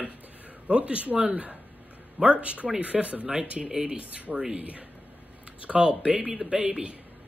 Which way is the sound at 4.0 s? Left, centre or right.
Right.